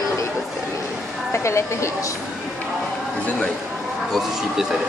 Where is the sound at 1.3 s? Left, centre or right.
Left.